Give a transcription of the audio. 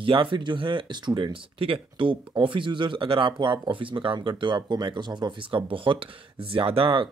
या फिर जो है स्टूडेंट्स, ठीक है। तो ऑफिस यूज़र्स अगर आप हो, आप ऑफिस में काम करते हो, आपको माइक्रोसॉफ्ट ऑफिस का बहुत ज़्यादा